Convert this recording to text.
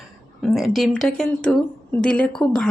ডিমটা কিন্তু দিলে খুব ভালো।